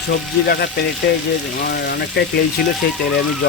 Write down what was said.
সবজি রাখা প্লেটে যে অনেকটাই তেল ছিল, সেই তেলে আমি জল।